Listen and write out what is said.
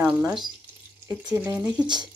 Canlar, et yemeğini hiç.